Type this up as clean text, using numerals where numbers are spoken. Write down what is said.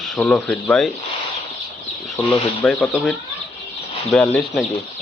16 feet by 16 feet by কত fit? 42 নাকি?